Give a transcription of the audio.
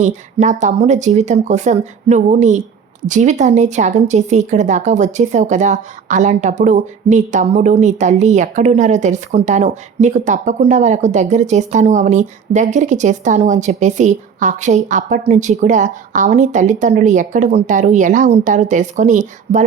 నా తమ్ముడు జీవితం కోసం నువ్వు నీ జీవితాన్నే త్యాగం చేసి ఇక్కడ దాకా వచ్చేసావు కదా. అలాంటప్పుడు నీ తమ్ముడు నీ తల్లి ఎక్కడున్నారో తెలుసుకుంటాను, నీకు తప్పకుండా వాళ్ళకు దగ్గర చేస్తాను అవని, దగ్గరికి చేస్తాను అని చెప్పేసి అక్షయ్ అప్పటి నుంచి కూడా అవని తల్లిదండ్రులు ఎక్కడ ఉంటారు, ఎలా ఉంటారో తెలుసుకొని వాళ్ళ.